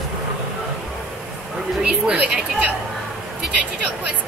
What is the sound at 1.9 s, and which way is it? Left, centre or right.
Speech, right.